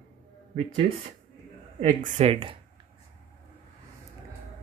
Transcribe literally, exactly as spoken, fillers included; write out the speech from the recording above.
which is X Z.